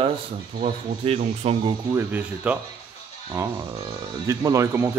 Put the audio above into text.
Pour affronter donc Sangoku et Vegeta. Hein, dites-moi dans les commentaires.